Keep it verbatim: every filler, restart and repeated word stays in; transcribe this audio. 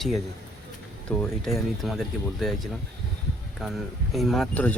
ঠিক আছে, তো এটাই আমি তোমাদেরকে বলতে চাইছিলাম, কারণ এই মাত্র।